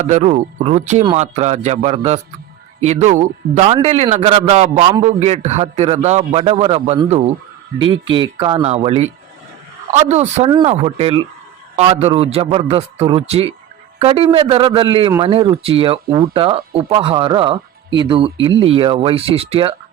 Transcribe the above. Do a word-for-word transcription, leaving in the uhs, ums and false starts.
ಆದರೂ ರುಚಿ ಮಾತ್ರ ಜಬರ್ದಸ್ತ್. ಇದು ದಾಂಡೇಲಿ ನಗರದ ಬಾಂಬು ಗೇಟ್ ಹತ್ತಿರದ ಬಡವರ ಬಂಧು ಡಿ ಕೆ ಖಾನಾವಳಿ. ಅದು ಸಣ್ಣ ಹೋಟೆಲ್, ಆದರೂ ಜಬರ್ದಸ್ತ್ ರುಚಿ. ಕಡಿಮೆ ದರದಲ್ಲಿ ಮನೆ ರುಚಿಯ ಊಟ, ಉಪಹಾರ, ಇದು ಇಲ್ಲಿಯ ವೈಶಿಷ್ಟ್ಯ.